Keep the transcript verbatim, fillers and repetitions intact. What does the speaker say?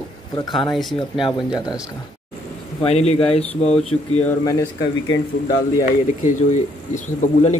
पूरा खाना इसी में अपने आप बन जाता है इसका। फाइनली गाइस सुबह हो चुकी है और मैंने इसका वीकेंड फूड डाल दिया है। ये देखिए जो इसमें से बबूला।